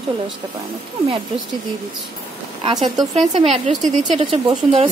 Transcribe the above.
চলে আসতে পারেন। ওকে, আমি অ্যাড্রেসটি দিয়ে দিচ্ছি। আচ্ছা, তো ফ্রেন্ডস আমি অ্যাড্রেসটি দিচ্ছি, এটা হচ্ছে বসুন্ধরা।